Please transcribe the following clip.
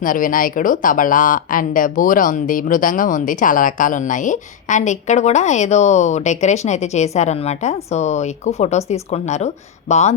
వినాయకుడు, తబలా అండ్ బూర ఉంది, మృదంగం ఉంది, చాలా రకాలు ఉన్నాయి. అండ్ ఇక్కడ కూడా ఏదో డెకరేషన్ అయితే చేశారనమాట. సో ఎక్కువ ఫొటోస్ తీసుకుంటున్నారు, బాగుంది.